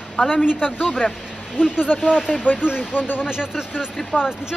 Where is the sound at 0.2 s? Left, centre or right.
Centre.